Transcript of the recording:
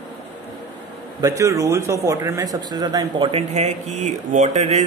बच्चों, roles of water में सबसे ज़्यादा इंपॉर्टेंट है कि वाटर is